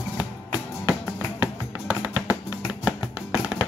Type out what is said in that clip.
(no speech)